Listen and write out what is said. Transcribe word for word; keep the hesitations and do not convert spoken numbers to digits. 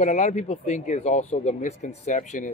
What a lot of people think is also the misconception.